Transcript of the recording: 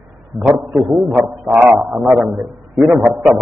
భర్తు భర్త అన్నారండి. ఈయన భర్త.